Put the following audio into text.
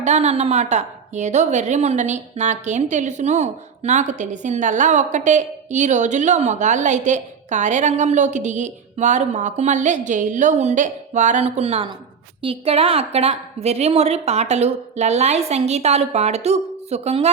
పడ్డానన్నమాట. ఏదో వెర్రిముండని నాకేం తెలుసును? నాకు తెలిసిందల్లా ఒక్కటే. ఈ రోజుల్లో మొగాళ్ళయితే కార్యరంగంలోకి దిగి వారు మాకుమల్లే జైల్లో వుండే వారనుకున్నాను. ఇక్కడా అక్కడా వెర్రిమొర్రి పాటలు, లల్లాయి సంగీతాలు పాడుతూ సుఖంగా.